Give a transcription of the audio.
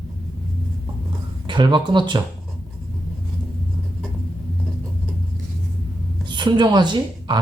결박 끊었죠. 순종하지.